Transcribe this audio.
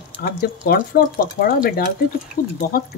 आप जब कॉर्नफ्लोर पकौड़ा में डालते हैं तो खुद बहुत।